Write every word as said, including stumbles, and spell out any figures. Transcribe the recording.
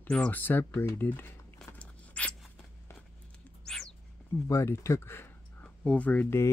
They're all separated, but it took over a day.